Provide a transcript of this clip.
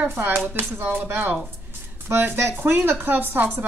Clarify what this is all about. But that Queen of Cups talks about.